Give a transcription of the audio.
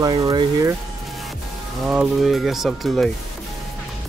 Line right here, all the way, I guess, up to like